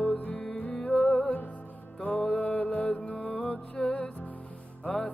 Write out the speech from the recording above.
Los días, todas las noches.